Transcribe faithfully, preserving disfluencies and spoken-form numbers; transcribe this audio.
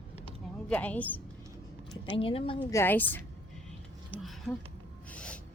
Yan, guys. Kita niyo naman, guys.